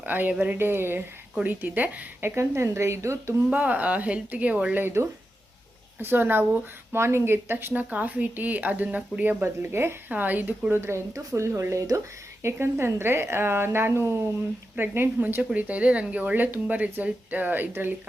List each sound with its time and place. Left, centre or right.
0.0 s speech: right
0.5 s speech: right
1.5 s speech: right
2.2 s speech: right
3.5 s speech: right
4.8 s speech: right
7.7 s speech: right
9.4 s speech: right
10.1 s speech: right
10.8 s speech: right
11.1 s speech: right
12.4 s speech: right
15.5 s speech: right